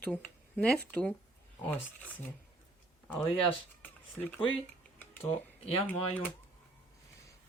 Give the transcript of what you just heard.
Ту. Не в ту. Ось ці. Але я ж сліпий, то я маю.